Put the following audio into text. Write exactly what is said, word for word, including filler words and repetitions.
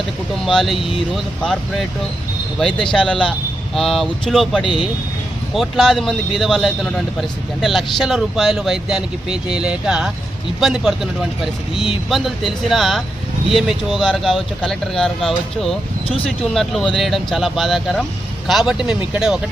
కుటుంబాలు ఈరోజు కార్పొరేట్ వైద్యశాలల ఆ, ఉచ్చులో పడి కోట్లాది మంది బీద వాళ్ళు అవుతున్నటువంటి పరిస్థితి. అంటే లక్షల రూపాయలు వైద్యానికి పే చేయలేక ఇబ్బంది పడుతున్నటువంటి పరిస్థితి. ఈ ఇబ్బందులు తెలిసిన డిఎంహెచ్ఓ గారు కావచ్చు, కలెక్టర్ గారు కావచ్చు, చూసి చూడనట్లు వదిలేయడం చాలా బాధాకరం. కాబట్టి మేము ఇక్కడే ఒకటి.